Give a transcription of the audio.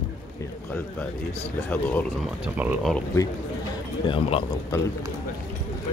في قلب باريس لحضور المؤتمر الأوروبي لأمراض القلب.